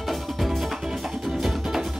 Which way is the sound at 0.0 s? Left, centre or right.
Centre.